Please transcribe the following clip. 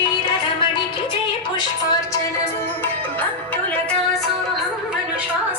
రమణికి జయ పుష్పార్చనము, భక్తుల దాసోహం మను.